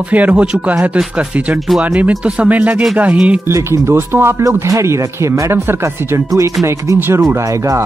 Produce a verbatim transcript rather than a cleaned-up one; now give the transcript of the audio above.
Of air हो चुका है, तो इसका सीजन टू आने में तो समय लगेगा ही। लेकिन दोस्तों आप लोग धैर्य रखिए, मैडम सर का सीजन टू एक न एक दिन जरूर आएगा।